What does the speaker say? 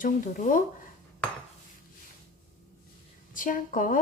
정도로 취향껏.